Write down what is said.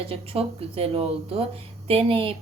Çok güzel oldu. Deneyip